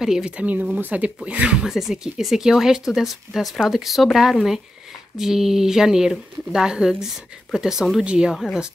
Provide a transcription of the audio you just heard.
Peraí, a vitamina eu vou mostrar depois. Vou mostrar esse aqui. Esse aqui é o resto das fraldas que sobraram, né? De janeiro, da Huggies, proteção do dia, ó. Elas